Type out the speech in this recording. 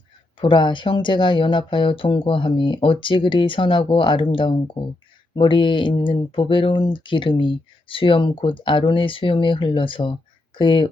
보라, 형제가 연합하여 동거함이 어찌 그리 선하고 아름다운고 머리에 있는 보배로운 기름이 수염 곧 아론의 수염에 흘러서 그의